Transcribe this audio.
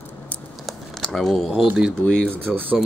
I will hold these beliefs until someone.